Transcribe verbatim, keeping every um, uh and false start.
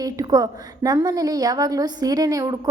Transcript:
ಇಟ್ಕೋ, ನಮ್ಮನೇಲಿ ಯಾವಾಗಲೂ ಸೀರೆನೇ ಉಡ್ಕೋ.